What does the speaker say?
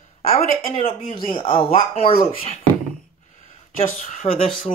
I would have ended up using a lot more lotion just for this little.